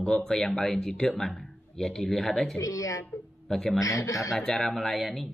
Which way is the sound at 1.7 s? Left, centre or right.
Centre.